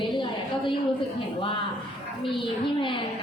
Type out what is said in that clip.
เรื่อยๆก็จะยิ่งรู้สึกเห็นว่ามีพี่แมน